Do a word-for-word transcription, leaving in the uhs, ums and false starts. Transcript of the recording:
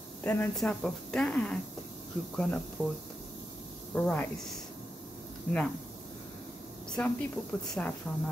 Then on top of that, you're gonna put rice. Now, some people put saffron.